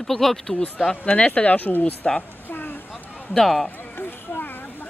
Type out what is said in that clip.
Poklopiti usta, da ne stavljaš u usta. Da.